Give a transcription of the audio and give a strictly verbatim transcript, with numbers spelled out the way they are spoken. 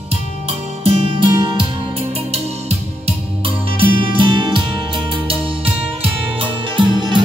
(no speech)